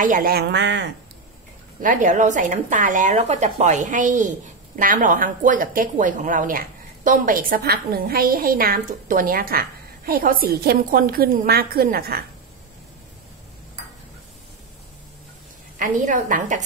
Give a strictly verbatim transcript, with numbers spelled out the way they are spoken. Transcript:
อย่าแรงมาก แล้วเดี๋ยวเราใส่น้ำตาลแล้วแล้วก็จะปล่อยให้น้ำหล่อฮังก้วยกับเก๊กฮวยของเราเนี่ยต้มไปอีกสักพักหนึ่งให้ให้น้ำตัวนี้ค่ะให้เขาสีเข้มข้นขึ้นมากขึ้นนะคะ อันนี้เราหลังจาก